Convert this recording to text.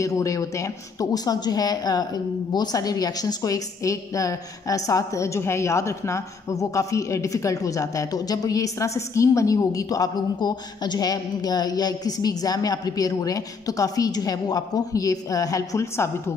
हो रहे होते हैं तो उस वक्त जो है बहुत सारे रिएक्शंस को एक साथ जो है याद रखना वो काफ़ी डिफ़िकल्ट हो जाता है। तो जब ये इस तरह से स्कीम बनी होगी तो आप लोगों को जो है या किसी भी एग्ज़ाम में आप प्रिपेयर हो रहे हैं तो काफ़ी जो है वो आपको ये हेल्पफुल साबित होगी।